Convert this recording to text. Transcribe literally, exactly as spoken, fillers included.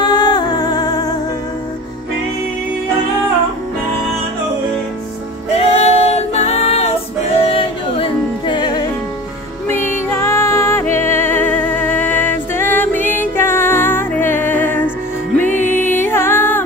Mi amado es el más bello entre millares de millares. Mi